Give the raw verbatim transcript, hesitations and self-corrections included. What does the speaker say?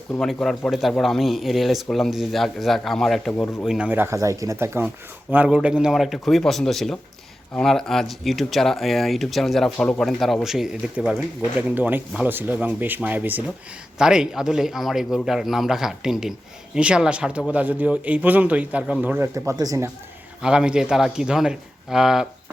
কুরবানি করার পরে তারপর আমি রিয়েলাইজ করলাম যে যাক যাক আমার একটা গরুর ওই নামে রাখা যায় কিনা। তার কারণ ওনার গরুটা কিন্তু আমার একটা খুবই পছন্দ ছিল। ওনার ইউটিউব যারা ইউটিউব চ্যানেল যারা ফলো করেন তারা অবশ্যই দেখতে পারবেন, গরুটা কিন্তু অনেক ভালো ছিল এবং বেশ মায়াবী ছিল। তারই আদলে আমার এই গরুটার নাম রাখা টিনটিন। ইনশাআল্লাহ সার্থকতা যদিও এই পর্যন্তই, তার কারণ ধরে রাখতে পারতেছি না। আগামীতে তারা কী ধরনের।